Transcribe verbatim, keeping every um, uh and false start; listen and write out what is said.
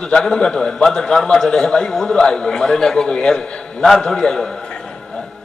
तो जागरण बैठो है, बादल टाण में चढ़े है भाई ऊंदरो आयो मरे ने को हेर नार थोड़ी आयो है।